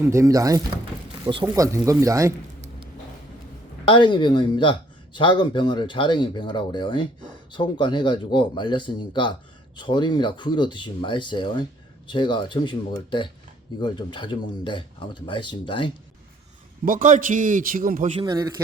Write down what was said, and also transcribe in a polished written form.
됩니다. 소금간 된 겁니다. 자랭이 병어입니다. 작은 병어를 자랭이 병어라고 그래요. 소금간 해가지고 말렸으니까 조림이나 구이로 드시면 맛있어요. 제가 점심 먹을 때 이걸 좀 자주 먹는데 아무튼 맛있습니다. 먹갈치 지금 보시면 이렇게.